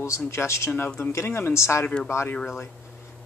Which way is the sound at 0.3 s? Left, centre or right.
Left.